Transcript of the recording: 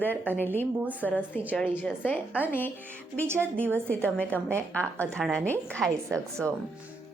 અને લીંબુ સરસથી ચડી જશે અને બીજા જ દિવસથી તમે આ અથાણાને ખાઈ શકશો.